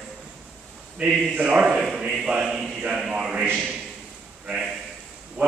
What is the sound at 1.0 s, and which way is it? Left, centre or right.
Speech, right.